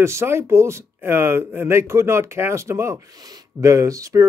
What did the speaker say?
Disciples, and they could not cast him out. The Spirit.